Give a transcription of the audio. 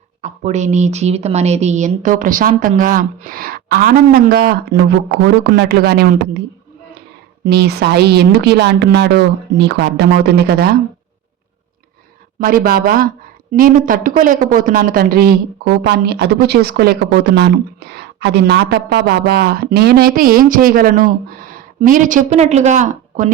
అప్పుడే నీ జీవితం అనేది ఎంతో ప్రశాంతంగా, ఆనందంగా నువ్వు కోరుకున్నట్లుగానే ఉంటుంది. నీ సాయి ఎందుకు ఇలా అంటున్నాడో నీకు అర్థమవుతుంది కదా. మరి బాబా, నేను తట్టుకోలేకపోతున్నాను తండ్రి, కోపాన్ని అదుపు చేసుకోలేకపోతున్నాను. అది నా తప్ప బాబా? నేనైతే ఏం చేయగలను? మీరు చెప్పినట్లుగా కొన్ని